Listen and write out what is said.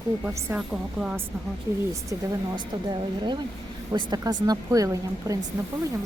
Купа всякого класного, 299 гривень. Ось така з напиленням, принт з напиленням.